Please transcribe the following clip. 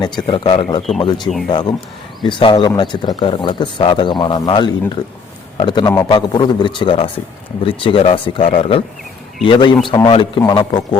நட்சத்திரக்காரங்களுக்கு மகிழ்ச்சி உண்டாகும். விசாகம் நட்சத்திரக்காரங்களுக்கு சாதகமான நாள் இன்று. அடுத்து நம்ம பார்க்க போகிறது விருச்சிக ராசி. விருச்சிக ராசிக்காரர்கள் எதையும் சமாளிக்கும் மனப்பக்குவம்.